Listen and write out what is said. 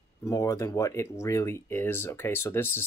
more than what it really is. Okay, so this is